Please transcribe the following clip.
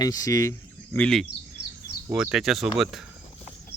80 milli व त्याच्यासोबत.